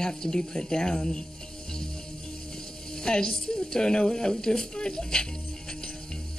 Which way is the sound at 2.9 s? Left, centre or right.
Left.